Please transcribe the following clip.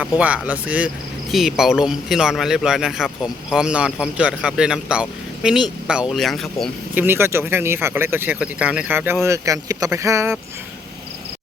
เพราะว่าเราซื้อที่เป่าลมที่นอนมาเรียบร้อยนะครับผมพร้อมนอนพร้อมจวดครับด้วยน้ำเต่ามินิเต่าเหลืองครับผมคลิปนี้ก็จบเพียงเท่านี้ฝากกดไลค์กดแชร์กดติดตามนะครับเดี๋ยวพบกันคลิปต่อไปครับ